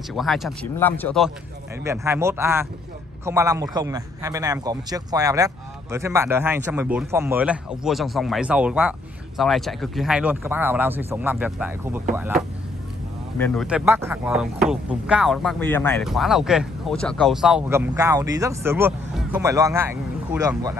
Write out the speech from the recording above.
Chỉ có 295 triệu thôi. Đấy, biển 21A 03510 này. Hai bên em có một chiếc Ford Everest với phiên bản đời 2014 form mới này, ông vua trong dòng máy dầu các bác. Dòng này chạy cực kỳ hay luôn. Các bác nào đang sinh sống làm việc tại khu vực gọi là miền núi Tây Bắc hoặc là khu vực vùng cao, các bác đi em này thì quá là ok. Hỗ trợ cầu sau, gầm cao, đi rất sướng luôn, không phải lo ngại những khu đường gọi là.